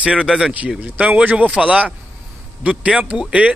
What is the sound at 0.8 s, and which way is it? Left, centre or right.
Speech, right.